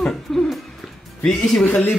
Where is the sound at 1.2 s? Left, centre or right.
Centre.